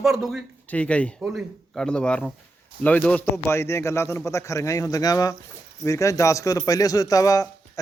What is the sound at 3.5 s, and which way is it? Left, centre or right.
Speech, left.